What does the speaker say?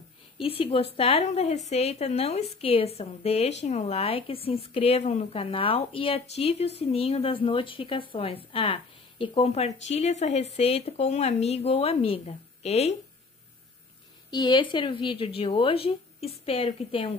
E se gostaram da receita, não esqueçam, deixem o like, se inscrevam no canal e ative o sininho das notificações. Ah, e compartilhe essa receita com um amigo ou amiga, ok? E esse era o vídeo de hoje, espero que tenham